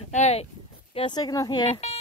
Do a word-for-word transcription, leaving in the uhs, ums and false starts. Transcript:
All right, got a signal here.